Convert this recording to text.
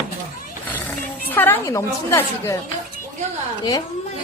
사랑이 넘친다, 지금. 예?